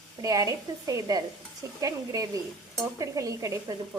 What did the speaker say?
இப்படி அரைத்து செய்தால் சிக்கன் கிரேவி ஹோட்டல்களில் கிடைப்பது.